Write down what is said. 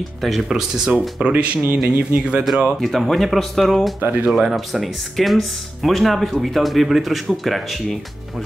Takže prostě jsou prodyšný, není v nich vedro, je tam hodně prostoru, tady dole je napsaný Skims. Možná bych uvítal, kdyby byly trošku kratší.